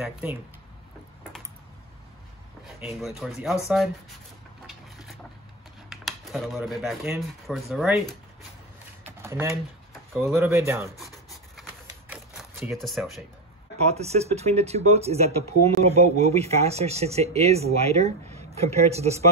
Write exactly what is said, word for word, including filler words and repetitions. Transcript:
Exact thing. Angle it towards the outside, cut a little bit back in towards the right, and then go a little bit down to get the sail shape. Hypothesis between the two boats is that the pool noodle boat will be faster since it is lighter compared to the sponge.